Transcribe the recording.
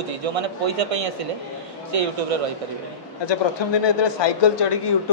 ଯେଉଁମାନେ ପଇସା ପାଇଁ ଆସିଲେ ସେ ୟୁଟ୍ୟୁବରେ ରହିପାରିବେ। ଆଚ୍ଛା, ପ୍ରଥମ ଦିନ ଯେତେବେଳେ ସାଇକେଲ ଚଢ଼ିକି ୟୁଟ୍ୟୁବ।